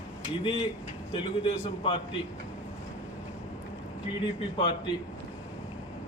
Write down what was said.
ఇది Telugu Desam party, TDP party.